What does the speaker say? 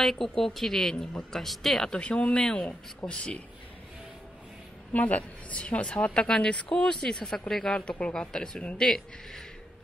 ここをきれいにもう一回して、あと表面を少し、まだ触った感じで少しささくれがあるところがあったりするので、